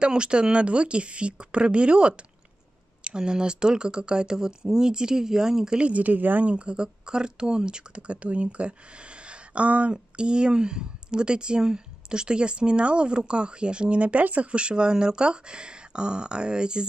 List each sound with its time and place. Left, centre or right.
0.0 s speech: right
5.8 s speech: right
6.5 s speech: right
8.1 s speech: right